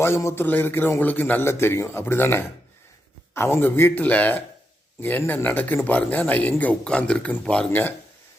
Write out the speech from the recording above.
கோயம்புத்தூரில் இருக்கிறவங்களுக்கு நல்லா தெரியும், அப்படி தானே? அவங்க வீட்டில் இங்கே என்ன நடக்குன்னு பாருங்கள். நான் எங்கே உட்காந்துருக்குன்னு பாருங்கள்.